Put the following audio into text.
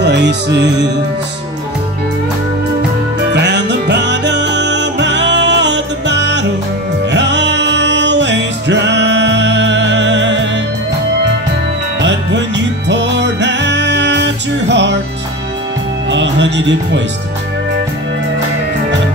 Places. Found the bottom of the bottle, always dry. But when you poured out your heart, oh, honey, you didn't waste it.